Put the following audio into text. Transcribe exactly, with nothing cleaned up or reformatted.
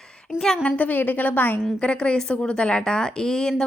എനിക്ക് അങ്ങനത്തെ വീടുകൾ ഭയങ്കര ക്രേസ് കൂടുതലാട്ടാ. ഈ എന്താ.